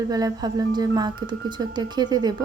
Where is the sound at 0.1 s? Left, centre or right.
Centre.